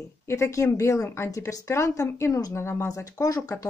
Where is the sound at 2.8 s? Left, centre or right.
Left.